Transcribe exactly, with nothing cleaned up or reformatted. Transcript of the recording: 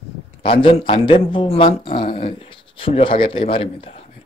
반전 안 된 부분만 어, 출력하겠다 이 말입니다.